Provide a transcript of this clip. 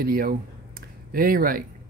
Video. At any rate,